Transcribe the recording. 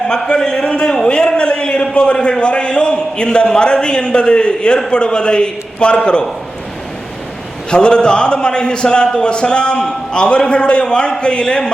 மக்களில் இருந்து உயர்நிலையில் இருப்பவர்கள் வரையிலும் இந்த மறதி என்பது ஏற்படுவதை பார்க்கிறோம். ஹஜ்ரத் ஆதம் அலைஹி ஸலாத்து வஸலாம் அவர்களுடைய வாழ்க்கையிலே.